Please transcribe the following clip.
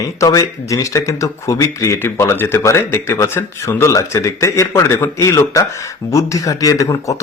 তবে জিনিসটা কিন্তু খুবই ক্রিয়েটিভ বলা যেতে পারে। দেখতে পাচ্ছেন সুন্দর লাগছে দেখতে। এরপরে দেখুন এই লোকটা বুদ্ধি খাটিয়ে দেখুন কত